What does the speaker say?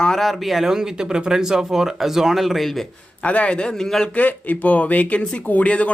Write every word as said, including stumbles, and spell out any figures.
R R B along with preference of for zonal railway. അതായത് നിങ്ങൾക്ക് ഇപ്പോൾ vacancy കൂടിയത്.